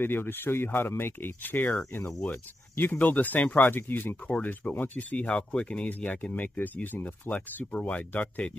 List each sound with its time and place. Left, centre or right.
0.0 s speech: left